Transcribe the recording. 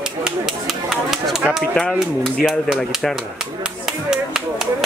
Capital mundial de la guitarra.